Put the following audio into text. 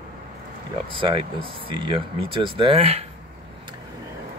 The outside, there's the meters there.